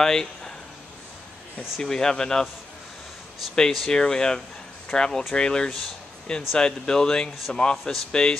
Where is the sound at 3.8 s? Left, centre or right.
Centre.